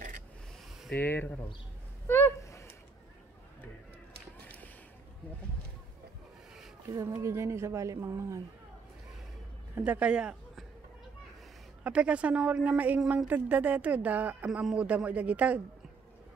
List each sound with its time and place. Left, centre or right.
0.9 s speech: left
2.4 s a sound: left
7.2 s speech: right
9.8 s speech: right
11.8 s speech: centre